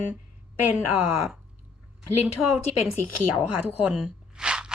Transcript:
เป็น lentil ที่เป็นสีเขียวค่ะทุกคน